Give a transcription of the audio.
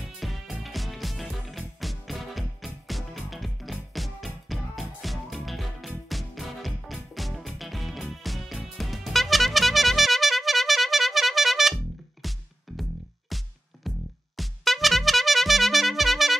(no speech)